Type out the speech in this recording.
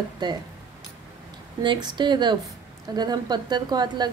लगता है। नेक्स्ट है रफ। अगर हम पत्थर को हाथ